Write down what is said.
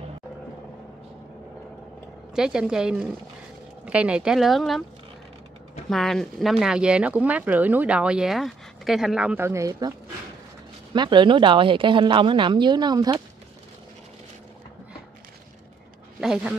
Trái chanh dây cây này trái lớn lắm, mà năm nào về nó cũng mát rượi núi đồi vậy á. Cây thanh long tội nghiệp lắm, mát rượi núi đồi thì cây thanh long nó nằm dưới nó không thích. Đây thanh.